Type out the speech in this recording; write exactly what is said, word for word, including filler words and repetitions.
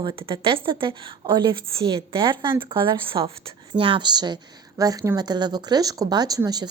Та тестити олівці Derwent Coloursoft. Знявши верхню металеву кришку, бачимо, що